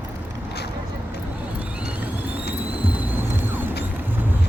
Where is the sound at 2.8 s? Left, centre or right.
Centre.